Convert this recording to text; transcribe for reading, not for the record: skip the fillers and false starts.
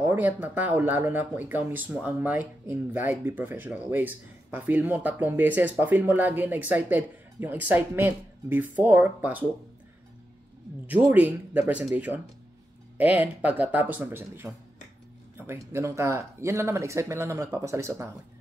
Orient na tao, lalo na kung ikaw mismo ang may invite, be professional always. Pa-feel mo tatlong beses, pa-feel mo lagi na excited, yung excitement before pasok, during the presentation, and pagkatapos ng presentation. Okay? Ganun ka, yan lang naman, excitement lang naman nagpapasali sa tao.